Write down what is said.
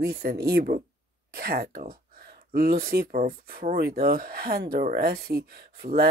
With an evil cackle, Lucifer flurried a handle as he fled.